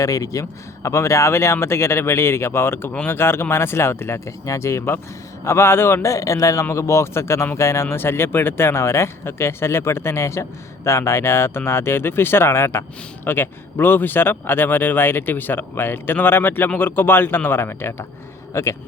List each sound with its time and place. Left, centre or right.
0.0 s a man's voice: left